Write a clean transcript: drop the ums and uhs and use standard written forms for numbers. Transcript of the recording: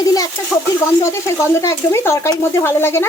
দিলে একটা সবজির গন্ধ আছে, সেই গন্ধটা একদমই তরকারির মধ্যে ভালো লাগে না।